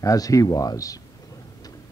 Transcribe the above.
as he was.